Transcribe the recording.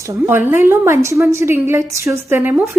Online లో మంచి మంచి రింగ్ లైట్స్ చూస్తేనేమో.